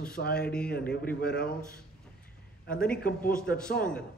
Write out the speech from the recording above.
Society and everywhere else. And then he composed that song.